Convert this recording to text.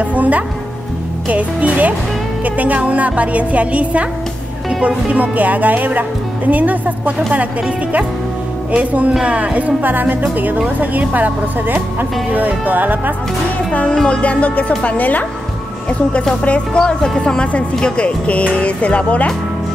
Funda, que estire, que tenga una apariencia lisa y por último que haga hebra. Teniendo estas cuatro características, es un parámetro que yo debo seguir para proceder al fundido de toda la pasta. Aquí están moldeando queso panela. Es un queso fresco, es el queso más sencillo que se elabora.